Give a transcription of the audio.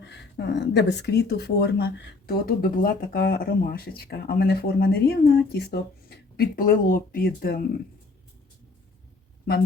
Для бисквіту форма, то тут би була така ромашечка. А в мене форма нерівна, тісто підплило під.